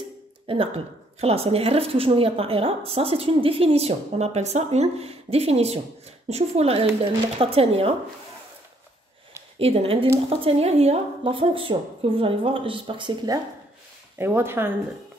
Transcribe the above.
نقل. خلاص، يعني عرفت شنو هي الطائرة. Ça c'est une définition, on appelle ça une définition. نشوفوا النقطة الثانية. إذا عندي النقطة الثانية هي la fonction que vous allez voir, j'espère que c'est clair، اي واضحة.